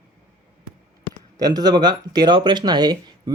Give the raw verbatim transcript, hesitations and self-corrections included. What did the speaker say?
त्यानंतरचा बघा, तेरावा प्रश्न आहे.